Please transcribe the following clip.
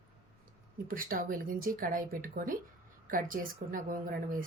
ఇప్పుడు స్టవ్ వెలిగించి కడాయి పెట్టుకొని కట్ చేసుకున్న గోంగూరను.